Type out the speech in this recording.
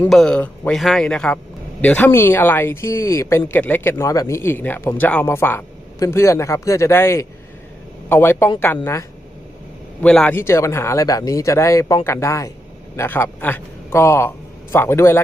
เบอร์ไว้ให้นะครับ เดี๋ยวถ้ามีอะไรที่เป็นเกร็ดเล็กเกร็ดน้อยแบบนี้อีกเนี่ย ผมจะเอามาฝากเพื่อนๆนะครับ เพื่อจะได้ เอาไว้ป้องกันนะ เวลาที่เจอปัญหาอะไรแบบนี้จะได้ป้องกันได้นะครับอ่ะก็ฝากไว้ด้วยแล้ว